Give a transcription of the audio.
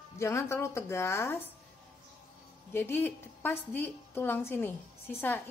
Jangan terlalu tegas. Jadi pas di tulang sini, sisa.